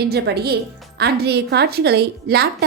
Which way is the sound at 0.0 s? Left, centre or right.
Right.